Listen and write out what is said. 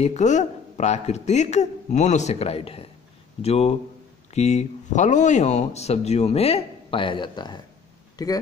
एक प्राकृतिक मोनोसेकेराइड है जो कि फलों एवं सब्जियों में पाया जाता है, ठीक है।